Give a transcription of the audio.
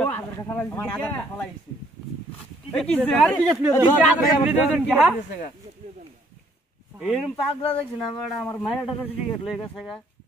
আধার card ফালাইছি। এই কি আরে টিকিট লয়ে যান। এরকম পাগলা দেখছি না বড়, আমার মায়ের টাকা টিকিট লয়ে গেছে গা।